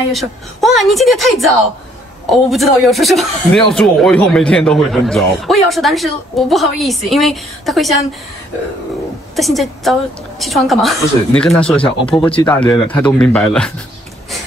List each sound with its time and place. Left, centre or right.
0.1 s speech: centre
9.3 s speech: centre
11.8 s speech: centre
12.4 s speech: centre